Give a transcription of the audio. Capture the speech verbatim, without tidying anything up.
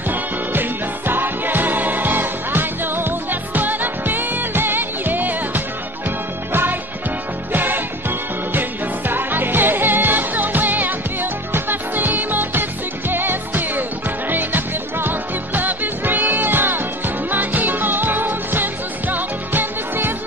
In the socket. I know that's what I'm feeling, yeah. Right there in the socket. I can't help the way I feel if I seem a bit suggestive. Ain't nothing wrong if love is real. My emotions are strong, and this is.